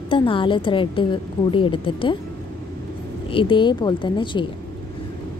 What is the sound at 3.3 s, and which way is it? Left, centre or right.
A woman's voice, centre.